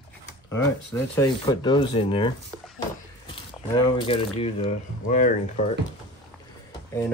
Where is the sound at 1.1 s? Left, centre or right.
Centre.